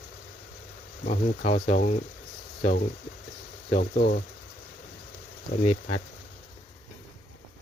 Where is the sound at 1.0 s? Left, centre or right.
Left.